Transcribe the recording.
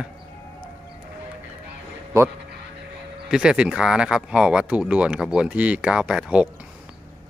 รถ พิเศษสินค้านะครับห่อวัตถุด่วนขบวนที่ 986